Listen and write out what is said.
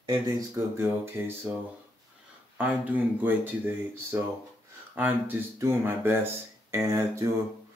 Everything's good, okay, so I'm doing great today, so I'm just doing my best and I do.